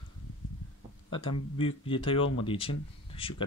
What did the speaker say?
Zaten büyük bir detay olmadığı için şu kadar.